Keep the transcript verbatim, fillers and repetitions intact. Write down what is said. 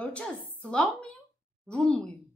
Göreceğiz. Slav mıyım? Rum muyum?